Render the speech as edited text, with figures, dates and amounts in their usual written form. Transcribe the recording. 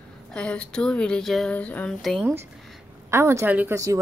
I have two religious things. I won't tell you because you